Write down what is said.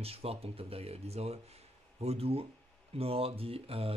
Schwachpunkte der Diese, wo du noch die.